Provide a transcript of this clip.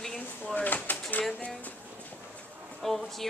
For theater or humor.